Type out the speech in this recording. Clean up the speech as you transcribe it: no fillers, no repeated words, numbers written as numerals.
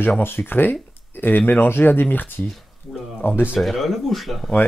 Légèrement sucré et mélangé à des myrtilles. Oula, en dessert. La bouche là. Ouais.